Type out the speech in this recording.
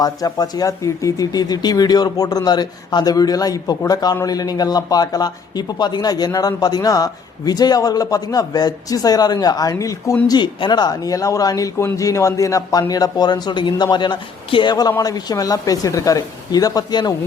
பச்சை பச்சையா திட்டி திட்டி திட்டி வீடியோ போட்டிருந்தாரு. அந்த வீடியோலாம் இப்போ கூட காணொலியில் நீங்கள்லாம் பார்க்கலாம். இப்போ பார்த்தீங்கன்னா என்னடான்னு பார்த்தீங்கன்னா விஜய் அவர்களை பார்த்தீங்கன்னா வச்சு செய்கிறாருங்க அனில் குஞ்சி. என்னடா நீ எல்லாம் ஒரு அனில் குஞ்சின்னு வந்து என்ன பண்ணிட போறேன்னு சொல்லிட்டு இந்த மாதிரியான கேவலமான விஷயம் எல்லாம் பேசிட்டு இருக்காரு. இதை பற்றியான.